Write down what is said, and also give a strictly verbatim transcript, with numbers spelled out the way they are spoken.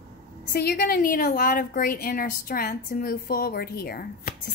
So you're gonna need a lot of great inner strength to move forward here, to